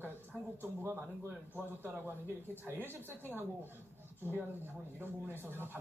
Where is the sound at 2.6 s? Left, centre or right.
Right.